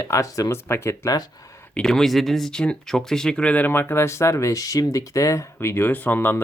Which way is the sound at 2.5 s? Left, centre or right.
Centre.